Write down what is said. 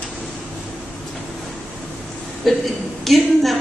But given that